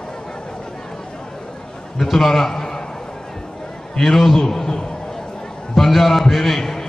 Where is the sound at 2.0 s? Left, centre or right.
Centre.